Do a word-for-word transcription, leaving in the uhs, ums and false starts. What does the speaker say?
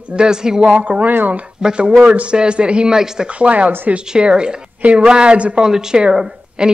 does he walk around, but the Word says that he makes the clouds his chariot. He rides upon the cherub, and he